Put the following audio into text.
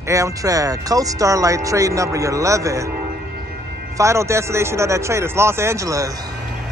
Amtrak Coast Starlight train number 11. Final destination of that train is Los Angeles.